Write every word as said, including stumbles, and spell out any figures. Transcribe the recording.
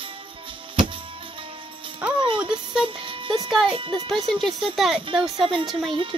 Oh, this said, this guy, this person just said that they'll sub into my YouTube.